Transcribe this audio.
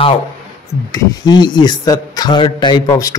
Now, he is the third type of student.